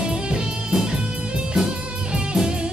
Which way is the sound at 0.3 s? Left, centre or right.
Centre.